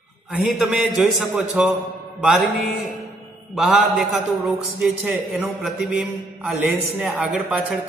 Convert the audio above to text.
અહીં તમે જોઈ શકો છો, બારીની બહાર દેખાતું વૃક્ષ જે છે એનું પ્રતિબિંબ આ લેન્સને આગળ પાછળ.